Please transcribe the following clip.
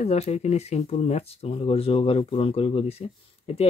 Just এইখিনি চিম্পুল maths, তোমালোকৰ যোগ আৰু পূৰণ কৰিব দিছে। এতিয়া।